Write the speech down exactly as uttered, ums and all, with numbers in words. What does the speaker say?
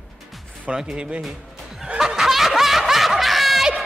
Franck Ribéry.